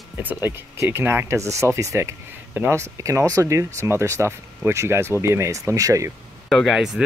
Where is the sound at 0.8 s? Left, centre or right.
Right.